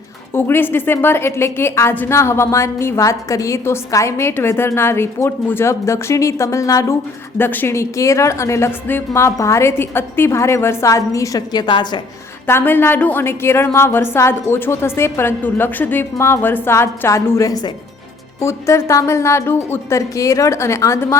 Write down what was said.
19 December એટલે કે આજના હવામાનની વાત કરીએ તો સ્કાયમેટ વેધરના રિપોર્ટ મુજબ દક્ષિણી તમિલનાડુ, દક્ષિણી કેરળ અને લક્ષદ્વીપમાં ભારેથી અતિભારે વરસાદની શક્યતા છે. તામિલનાડુ અને કેરળમાં વરસાદ ઓછો થશે, પરંતુ લક્ષદ્વીપમાં વરસાદ ચાલુ રહેશે. ઉત્તર તામિલનાડુ, ઉત્તર કેરળ અને આંદામાન.